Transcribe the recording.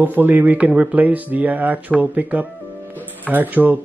Hopefully we can replace the actual pickup, actual